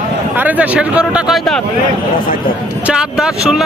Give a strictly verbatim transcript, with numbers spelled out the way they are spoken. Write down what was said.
আরে যে শেষ গরুটা কয় দাঁত? চার দাঁত। শুনলাম।